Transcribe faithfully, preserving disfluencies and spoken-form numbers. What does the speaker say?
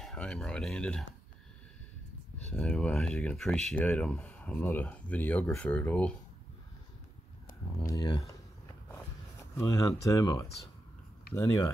I am right-handed, so uh, as you can appreciate, I'm I'm not a videographer at all. I, uh, I hunt termites. Anyway.